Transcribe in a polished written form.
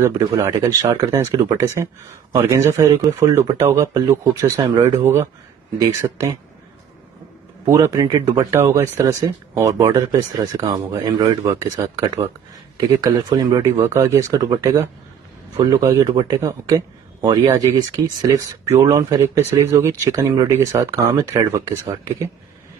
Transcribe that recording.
Beautiful article start करते हैं इसके दुपट्टे से। ऑर्गेन्जा फैब्रिक में फुल दुपट्टा होगा, पल्लू खूबसूरत सा एम्ब्रॉयड होगा, देख सकते हैं। पूरा प्रिंटेड दुपट्टा होगा इस तरह से और बॉर्डर पे इस तरह से काम होगा एम्ब्रॉयड वर्क के साथ, कट वर्क, ठीक है। Colourful embroidery work आ गया इसका दुपट्टे का, फुल लुक आ गया दुपट्टे का, ओके। और ये आ जाएगी इसकी sleeves, pure lawn fabric पे स्लीव्स होगी, चिकन एम्ब्रॉयडरी के साथ काम है, थ्रेड वर्क के साथ, ठीक है।